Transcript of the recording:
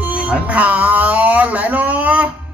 很好，来喽。